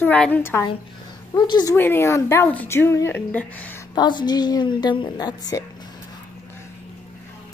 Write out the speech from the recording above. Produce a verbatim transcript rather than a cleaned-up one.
Right in time. We're just waiting on Bowser Junior and Bowser Junior and them, and that's it.